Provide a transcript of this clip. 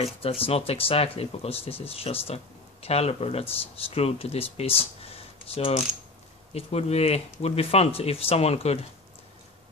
That's not exactly, because this is just a caliper that's screwed to this piece. So it would be fun if someone could.